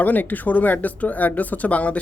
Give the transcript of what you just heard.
একটি শোরুমের অ্যাড্রেস হচ্ছে বাংলাদেশ।